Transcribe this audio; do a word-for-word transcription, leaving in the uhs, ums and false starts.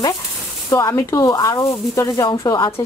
তো আমি একটু আরো ভিতরে যে অংশ আছে।